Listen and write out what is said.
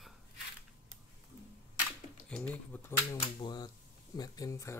Ini kebetulan yang buat made in.